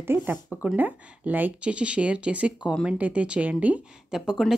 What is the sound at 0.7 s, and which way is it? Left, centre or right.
Speech, right.